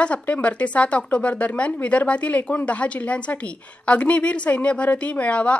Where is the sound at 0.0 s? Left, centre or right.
Centre.